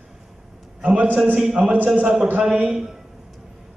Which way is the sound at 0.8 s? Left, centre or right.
Right.